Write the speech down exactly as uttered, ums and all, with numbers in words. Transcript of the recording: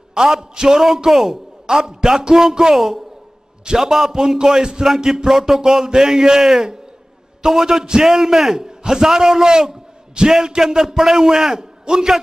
आप चोरों को, आप डाकुओं को, जब आप उनको इस तरह की प्रोटोकॉल देंगे तो वो जो जेल में हजारों लोग जेल के अंदर पड़े हुए हैं, उनका।